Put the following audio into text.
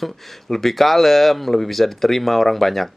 Lebih kalem, lebih bisa diterima orang banyak.